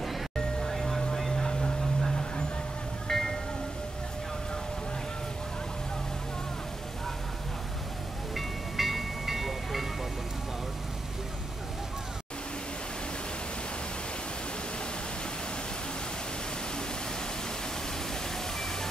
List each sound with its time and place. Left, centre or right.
0.7 s music: centre
1.3 s vehicle: left
3.1 s music: centre
8.4 s music: centre